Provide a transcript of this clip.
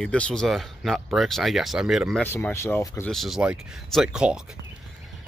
This was a, not bricks, I guess I made a mess of myself because this is like, it's like caulk.